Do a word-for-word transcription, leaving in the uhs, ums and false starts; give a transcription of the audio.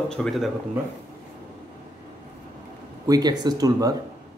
ছবিটা দেখো তোমরা, quick access toolbar.